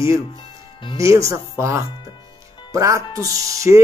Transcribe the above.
Mesa farta, pratos cheios.